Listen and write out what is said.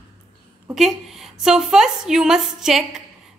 Okay, so first you must check.